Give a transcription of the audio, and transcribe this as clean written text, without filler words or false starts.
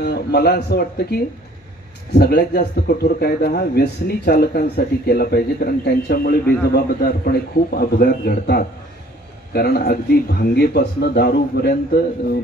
मला असं वाटतं की सगळ्यात जास्त कठोर कायदा हा व्यसनी चालकांसाठी केला पाहिजे, कारण त्यांच्यामुळे बेजबाबदारपणे खूप अपघात घडतात. कारण अगदी भांगेपासनं दारूपर्यंत.